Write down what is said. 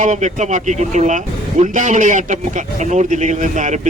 വ്യക്തമാക്കിക്കൊണ്ടുള്ള ഗുണ്ടാവിളയാട്ടം കണ്ണൂർ ജില്ലയിൽ നിന്ന് ആരംഭിച്ചു.